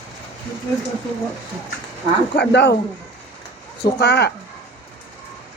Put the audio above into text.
Ha? Suka daw. Suka.